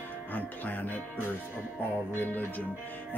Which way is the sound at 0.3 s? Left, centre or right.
Left.